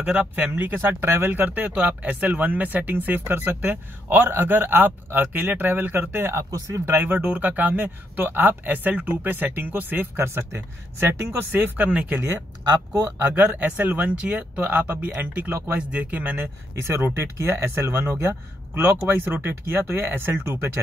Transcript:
अगर आप फैमिली के साथ ट्रैवल करते हैं तो आप SL1 में सेटिंग सेव कर सकते हैं, और अगर आप अकेले ट्रैवल करते हैं, आपको सिर्फ ड्राइवर डोर का काम है, तो आप SL2 पे सेटिंग को सेव कर सकते हैं। सेटिंग को सेव करने के लिए आपको अगर SL1 चाहिए तो आप अभी एंटी क्लॉकवाइज देके मैंने इसे रोटेट किया, SL1 हो गया, क्लॉकवाइज रोटेट किया तो ये SL2 पे चले।